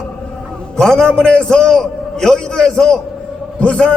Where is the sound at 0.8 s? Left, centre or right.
Centre.